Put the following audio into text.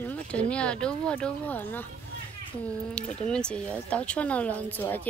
Nó mà chỗ này đu vào nó. Của chúng mình chỉ có tao cho nó lần rồi.